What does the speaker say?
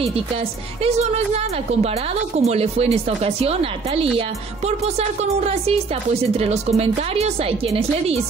Críticas. Eso no es nada comparado como le fue en esta ocasión a Thalía por posar con un racista, pues entre los comentarios hay quienes le dicen.